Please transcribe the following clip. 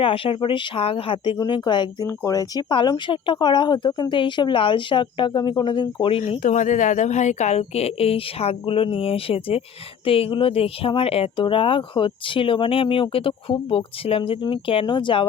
আসার পরে শাক হাতে গুনে কয়েকদিন করেছি। পালং শাকটা করা হতো, কিন্তু এইসব লাল শাক টাক আমি কোনোদিন করিনি। তোমাদের দাদা ভাই কালকে এই শাকগুলো নিয়ে এসেছে, তো এগুলো দেখে আমার এত রাগ হচ্ছিল, মানে আমি ওকে তো খুব বকছিলাম যে তুমি কেন যাওয়া।